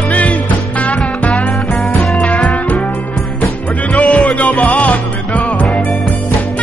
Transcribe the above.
Me. But you know it don't bother me now.